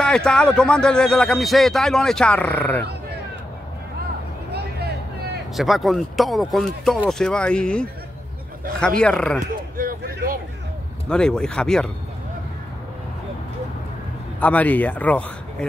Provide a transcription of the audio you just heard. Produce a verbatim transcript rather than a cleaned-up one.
Ahí está, lo tomando desde la camiseta, ahí lo van a echar. Se va con todo, con todo se va ahí. Javier. No le digo, es Javier. Amarilla, roja.